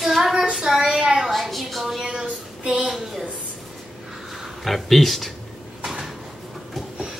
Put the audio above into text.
Ever sorry I let you go near those things. That beast.